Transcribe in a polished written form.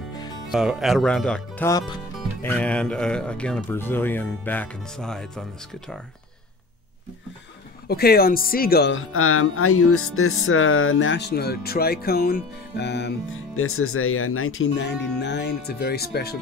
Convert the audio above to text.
Adirondack top, and again a Brazilian back and sides on this guitar. Okay, on Seagull, I use this National Tricone. This is a 1999. It's a very special